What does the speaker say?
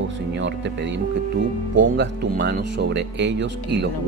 Señor, te pedimos que tú pongas tu mano sobre ellos y los